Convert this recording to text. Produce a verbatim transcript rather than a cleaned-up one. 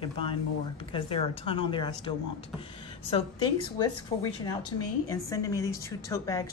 Can find more because there are a ton on there I still want. So thanks, Wiskf, for reaching out to me and sending me these two tote bags.